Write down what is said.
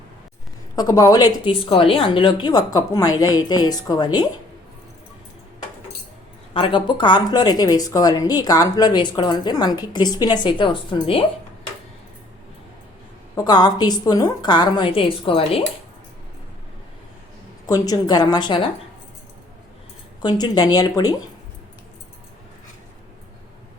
ఒక బౌల్ అయితే తీసుకోవాలి. అందులోకి ఒక కప్పు మైదా అయితే వేసుకోవాలి. అరకప్పు కార్న్ఫ్లోర్ అయితే వేసుకోవాలండి. ఈ కార్న్ఫ్లోర్ వేసుకోవడం వల్ల మనకి క్రిస్పీనెస్ అయితే వస్తుంది. ఒక half tea spoon కారం అయితే వేసుకోవాలి. కొంచెం గరం మసాలా, కొంచెం ధనియాల పొడి.